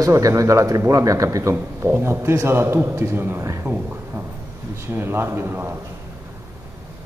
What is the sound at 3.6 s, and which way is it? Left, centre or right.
Speech, right.